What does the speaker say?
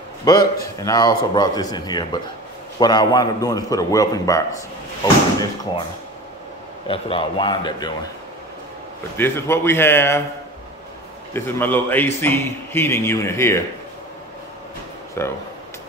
And I also brought this in here, but what I wind up doing is put a whelping box over in this corner. That's what I wind up doing. But this is what we have. This is my little AC heating unit here. So.